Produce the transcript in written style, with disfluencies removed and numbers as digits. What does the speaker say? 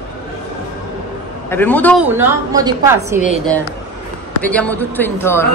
Hai premuto uno? Mo di qua si vede. Vediamo tutto intorno.